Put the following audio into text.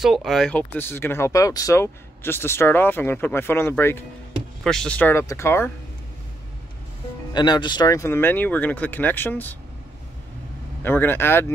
So I hope this is going to help out. So just to start off, I'm going to put my foot on the brake, push to start up the car. And now just starting from the menu, we're going to click connections, and we're going to add